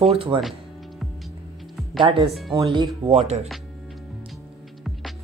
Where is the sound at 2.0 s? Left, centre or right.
Centre.